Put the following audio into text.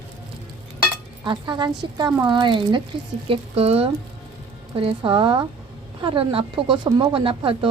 아삭한 식감을 느낄 수 있게끔, 그래서 팔은 아프고 손목은 아파도.